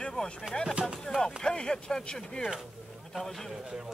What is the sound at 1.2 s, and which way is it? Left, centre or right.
Speech, centre.